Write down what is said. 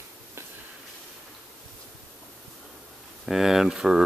And for